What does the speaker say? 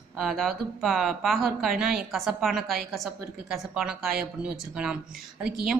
அதாவது பாகற்காய்னா கசப்பான காய், கசப்பு இருக்குது, கசப்பான காய் அப்படின்னு வச்சுருக்கலாம். அதுக்கு ஏன்